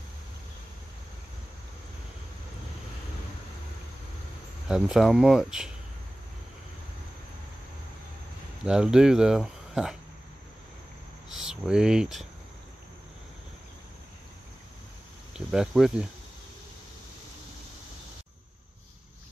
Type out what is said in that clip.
Haven't found much. That'll do though. Ha. Sweet. Get back with you.